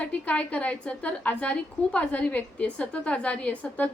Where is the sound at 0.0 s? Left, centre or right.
Centre.